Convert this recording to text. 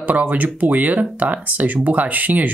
Prova de poeira, tá? Essas borrachinhas